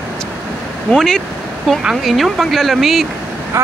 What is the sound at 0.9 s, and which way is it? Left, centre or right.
Speech, centre.